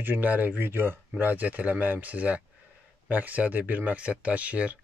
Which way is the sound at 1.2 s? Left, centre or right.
Right.